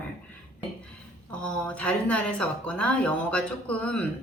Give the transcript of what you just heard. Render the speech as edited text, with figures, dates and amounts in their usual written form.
다른 나라에서 왔거나 영어가 조금